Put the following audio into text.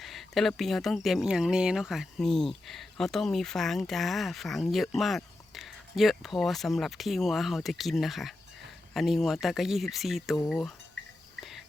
แต่ละปีเราต้องเตรียมอีหยังแน่เนาะค่ะ นี่เราต้องมีฟางจ้าฟางเยอะมาก เยอะพอสำหรับที่งัวเราจะกินนะคะ อันนี้งัวตาก็24ตัว